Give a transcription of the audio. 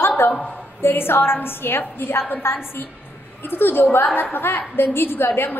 Banget dong dari seorang chef jadi akuntansi itu tuh jauh banget. Makanya, dan dia juga ada yang